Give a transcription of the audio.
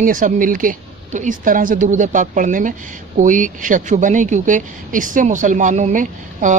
सब मिल के। तो इस तरह से दुरूद पाक पढ़ने में कोई शक शुबा नहीं, क्योंकि इससे मुसलमानों में।